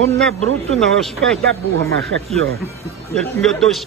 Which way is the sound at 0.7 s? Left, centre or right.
Centre.